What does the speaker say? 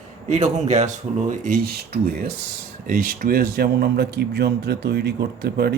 এইরকম গ্যাস হলো H2S। H2S যেমন আমরা কিপ যন্ত্রে তৈরি করতে পারি।